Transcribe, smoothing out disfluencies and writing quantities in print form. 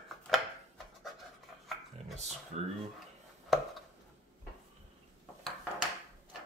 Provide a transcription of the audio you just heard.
And a screw.